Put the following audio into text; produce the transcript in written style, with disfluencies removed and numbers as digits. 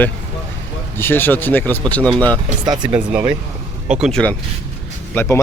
Dzisiejszy odcinek rozpoczynam na stacji benzynowej Okonciuran.